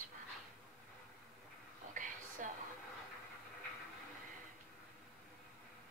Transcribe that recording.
Okay, so.